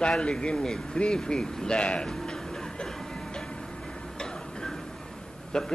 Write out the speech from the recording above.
Kindly give me 3 feet land. So